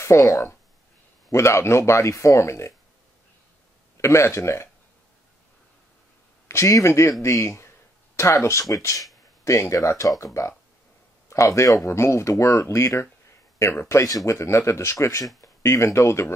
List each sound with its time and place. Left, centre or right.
0.0 s speech: left
1.3 s speech: left
4.0 s speech: left
6.4 s speech: left
14.0 s speech: left